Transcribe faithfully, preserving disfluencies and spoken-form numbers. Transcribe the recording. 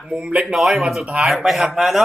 มุมเล็กน้อยวันสุดท้าย หักไปหักมาเนาะ